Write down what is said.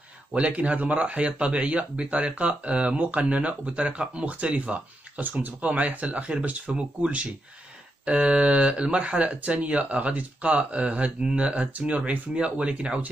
ولكن هذه المرة حياة طبيعية بطريقة مقننه وبطريقة مختلفة. خاصكم تبقاو معايا حتى الأخير باش تفهموا كل شيء. المرحلة الثانية غادي تبقى هاد 48%، ولكن عاوتاني.